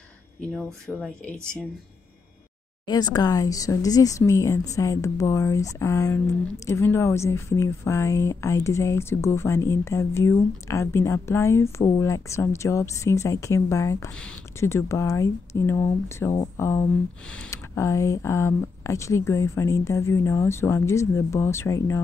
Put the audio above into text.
feel like eating. Yes guys, so this is me inside the bars, and even though I wasn't feeling fine, I decided to go for an interview. I've been applying for like some jobs since I came back to Dubai, so I am actually going for an interview now. So I'm just in the bus right now.